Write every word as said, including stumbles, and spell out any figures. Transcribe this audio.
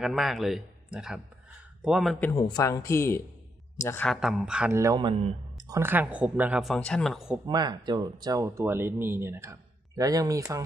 กันมากเลยนะครับ เพราะว่ามันเป็นหูฟังที่ ราคาต่ำพันแล้วมันค่อนข้างครบนะครับ ฟังก์ชันมันครบมากเจ้าเจ้าตัว Redmi เนี่ยนะครับ แล้วยังมีฟัง